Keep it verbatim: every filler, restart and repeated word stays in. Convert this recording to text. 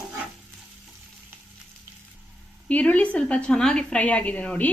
ಈರುಳ್ಳಿ ಸ್ವಲ್ಪ ಚೆನ್ನಾಗಿ ಫ್ರೈ ಆಗಿದೆ ನೋಡಿ.